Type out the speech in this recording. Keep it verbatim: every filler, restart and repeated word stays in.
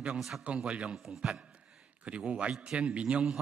병 사건 관련 공판, 그리고 와이티엔 민영화.